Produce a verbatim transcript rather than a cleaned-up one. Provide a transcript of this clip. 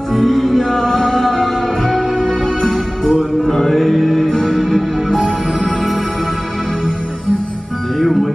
只一伴侶。你會。